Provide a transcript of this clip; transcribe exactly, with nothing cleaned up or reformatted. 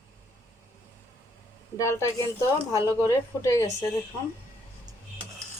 ডালটা কিন্তু ভালো করে ফুটে গেছে দেখুন।